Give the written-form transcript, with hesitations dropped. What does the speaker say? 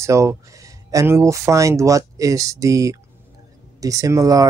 So, and we will find what is the similar.